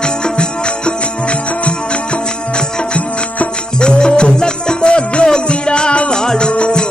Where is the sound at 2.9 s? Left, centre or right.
Left.